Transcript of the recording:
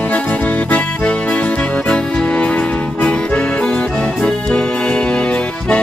(no speech)